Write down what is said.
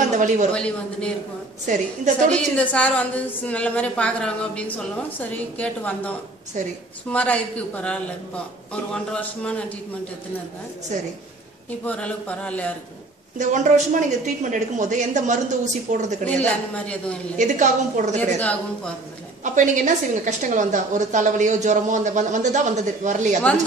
அந்த வலி வரும். வலி வந்துனே இருக்கும். சரி, இந்த சரி, இந்த சார் வந்து நல்ல மாதிரி பாக்குறாங்க அப்படின்னு சொல்லுவோம். சரி, கேட்டு வந்தோம். சரி, சுமாரா இருக்கு, பரவாயில்ல. இப்போ ஒரு 1.5 வருஷமா நான் ட்ரீட்மெண்ட் எடுத்துன்னு இருக்கேன். சரி, இப்போ ஓரளவுக்கு பரவாயில்லையா இருக்கு. இந்த 1.5 வருஷமா நீங்க ட்ரீட்மெண்ட் எடுக்கும்போது எந்த மருந்து ஊசி போடுறது கிடையாது? இல்ல, அந்த மாதிரி எதுவும் இல்லை. எதுக்காகவும் போடுறது கிடையாது. எதுக்காகவும் போறது இல்லை. அப்ப நீங்க என்ன செய்வீங்க? கஷ்டங்கள் வந்தா, ஒரு தலைவலியோ ஜுரமோ அந்த வந்ததா வந்தது வரலையா? வந்து.